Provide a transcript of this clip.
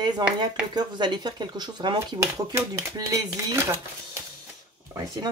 En lien avec le cœur, vous allez faire quelque chose vraiment qui vous procure du plaisir. On va essayer d'en